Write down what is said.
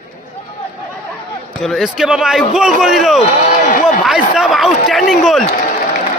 চলো এসকে বাবা এই গোল করে দিল। ও ভাই সাহেব, আউটস্ট্যান্ডিং গোল।